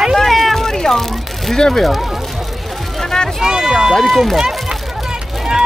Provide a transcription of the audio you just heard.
Dorian. Die zijn voor jou. En waar is Dorian? Ja, die komt nog.